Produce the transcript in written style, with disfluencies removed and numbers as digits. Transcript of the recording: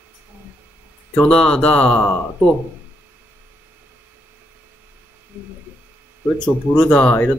전화하다. 또 그렇죠. 부르다 이런.